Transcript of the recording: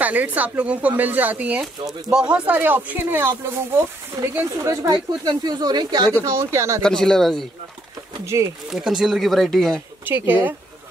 Pallets आप लोगों को मिल जाती हैं, बहुत सारे ऑप्शन हैं आप लोगों को, लेकिन सूरज भाई खुद कंफ्यूज हो रहे हैं क्या दिखाऊं क्या ना दिखाऊं। कंसीलर है जी। जी, ये कंसीलर की वैरायटी है। ठीक है।